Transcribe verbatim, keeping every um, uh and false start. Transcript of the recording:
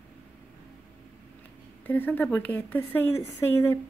Interesante porque este seis, seis de